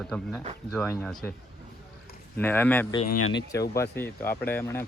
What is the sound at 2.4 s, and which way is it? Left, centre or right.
Speech, centre.